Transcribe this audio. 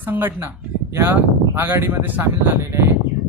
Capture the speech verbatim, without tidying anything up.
संघटना या आघाडीमध्ये सामील झालेल्या आहे.